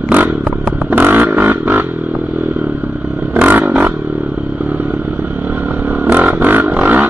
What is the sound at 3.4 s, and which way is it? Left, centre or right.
Vehicle, right.